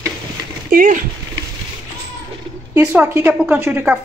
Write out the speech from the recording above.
E isso aqui que é pro cantinho de café.